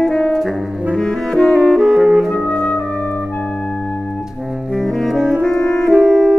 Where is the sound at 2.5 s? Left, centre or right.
Left.